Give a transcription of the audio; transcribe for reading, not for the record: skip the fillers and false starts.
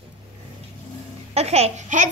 Okay, head.